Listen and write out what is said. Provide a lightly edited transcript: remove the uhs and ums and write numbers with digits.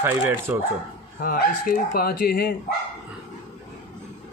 5 heads also. हाँ, इसके भी 5 ही हैं।